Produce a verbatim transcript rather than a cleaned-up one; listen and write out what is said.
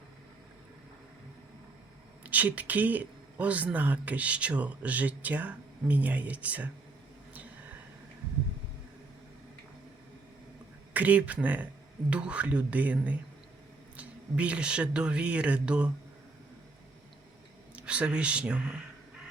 Чіткі ознаки, що життя міняється. Кріпне дух людини, більше довіри до Всевишнього.